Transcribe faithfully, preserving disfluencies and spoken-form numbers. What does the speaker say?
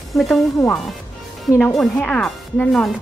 ไม่ต้องห่วง มีน้ำอุ่นให้อาบแน่นอน